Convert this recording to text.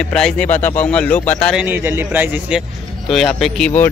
Price नहीं बता पाऊंगा, लोग बता रहे नहीं जल्दी प्राइस, इसलिए। तो यहाँ पे कीबोर्ड।